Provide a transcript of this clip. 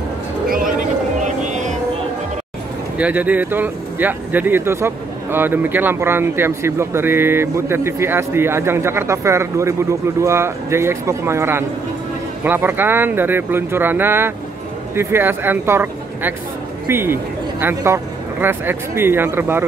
Kalau ini ketemu lagi. Ya, jadi itu sob, demikian laporan TMC Blog dari booth TVS di ajang Jakarta Fair 2022 JIExpo Kemayoran. Melaporkan dari peluncurannya TVS Ntorq XP, Ntorq Race XP yang terbaru.